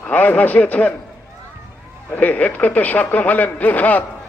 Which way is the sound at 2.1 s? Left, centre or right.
Left.